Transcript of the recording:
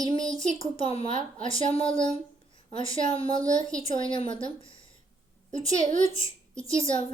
22 kupam var. Aşamalı hiç oynamadım. 3'e 3 2 zafer.